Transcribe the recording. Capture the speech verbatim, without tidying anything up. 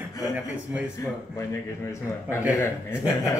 Banyak isme-isme. Banyak isme-isme. Aliran.